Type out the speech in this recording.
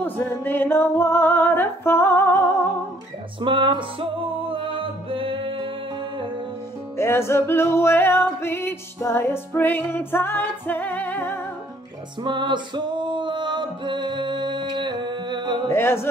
In a waterfall. That's my soul out there. There's a blue whale beach by a spring tide. That's my soul out there. There's a